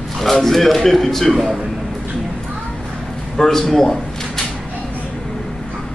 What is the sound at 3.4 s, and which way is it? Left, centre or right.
Speech, centre.